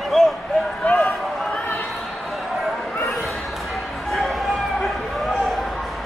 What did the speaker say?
Go.